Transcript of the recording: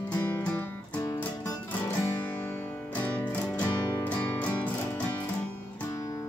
(no speech)